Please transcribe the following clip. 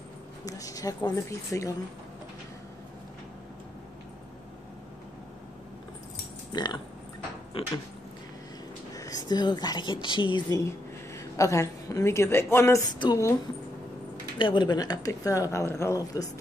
Let's check on the pizza, y'all. No. Mm-mm. Still gotta get cheesy. Okay, let me get back on the stool. That would have been an epic fail if I would have fell off the stool.